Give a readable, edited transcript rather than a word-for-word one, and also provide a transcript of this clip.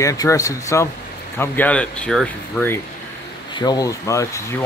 Interested in some? Come get it. It's yours for free. Shovel as much as you want.